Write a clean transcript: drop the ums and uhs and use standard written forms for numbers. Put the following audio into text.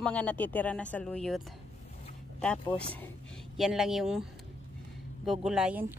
Mga natitira na saluyot. Tapos, yan lang yung gugulayin.